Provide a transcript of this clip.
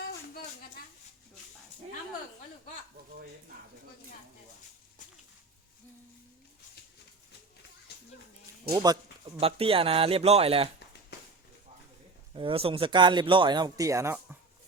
มันเบิ่งกันนะ น้ำเบิ่งว่าลูกว่า โอ้ บักเตี้ยนะเรียบร้อยแล้ว เออ ส่งสการเรียบร้อยเนาะ บักเตี้ยเนาะ